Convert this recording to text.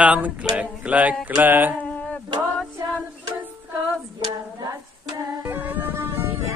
Kle, kle, kle. Bocian wszystko zjadać chce.